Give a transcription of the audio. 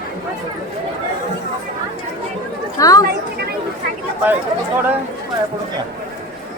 हा. पाय थोडं पाया पडून घ्या.